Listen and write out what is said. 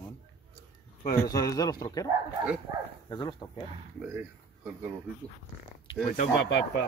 Pues eso es de los troqueros. ¿Eh? Es de los troqueros. Ve, el calorcito. Ahorita.